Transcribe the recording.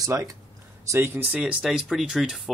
Like. So you can see it stays pretty true to form.